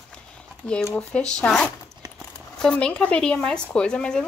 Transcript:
E aí eu vou fechar. Também caberia mais coisa, mas eu